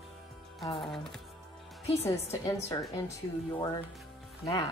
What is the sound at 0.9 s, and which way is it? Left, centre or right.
A woman's voice, centre.